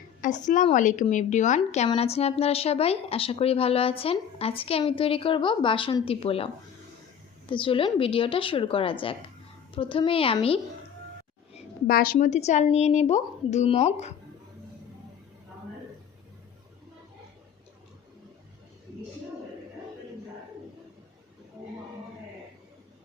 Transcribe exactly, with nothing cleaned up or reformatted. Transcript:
আসসালামু আলাইকুম এভরিওয়ান, কেমন আছেন আপনারা সবাই? আশা করি ভালো আছেন। আজকে আমি তৈরি করব বাসন্তী পোলাও। তো চলুন ভিডিওটা শুরু করা যাক। প্রথমেই আমি বাসমতি চাল নিয়ে নেব দু মগ।